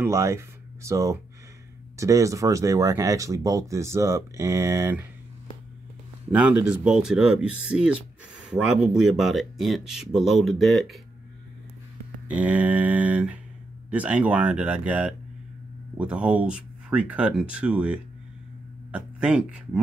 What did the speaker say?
Life. So today is the first day where I can actually bolt this up, and now that it's bolted up, you see it's probably about an inch below the deck. And this angle iron that I got with the holes pre-cut into it, I think